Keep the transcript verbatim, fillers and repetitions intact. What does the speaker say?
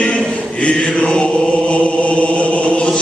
І.